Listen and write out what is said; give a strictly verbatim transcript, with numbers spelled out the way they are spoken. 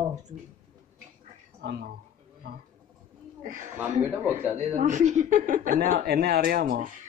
ആന്നോ? ആ. മമ്മിയുടെ ബോക്സ് അതേതാ? എന്നെ എന്നെ അറിയാമോ?